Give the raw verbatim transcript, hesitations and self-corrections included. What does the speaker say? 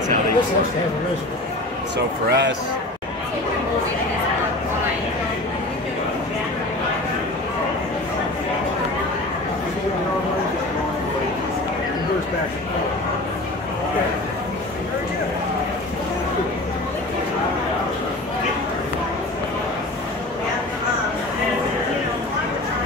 This has to have a reservoir. So for us, Converse back and forth. Okay. Very good.